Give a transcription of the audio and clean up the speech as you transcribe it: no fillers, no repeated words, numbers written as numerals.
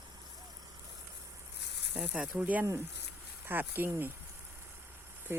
แต่ถ้าทุเรียน ทาบกิ่งนี่ ถื